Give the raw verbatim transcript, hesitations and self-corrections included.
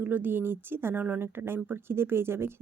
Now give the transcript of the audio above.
এগুলো দিয়ে নিচ্ছি, তা নাহলে অনেকটা টাইম পর খিদে পেয়ে যাবে।